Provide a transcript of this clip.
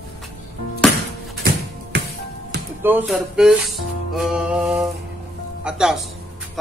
Itu servis atas.